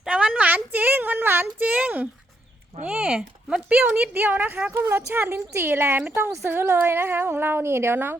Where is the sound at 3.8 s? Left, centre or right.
Right.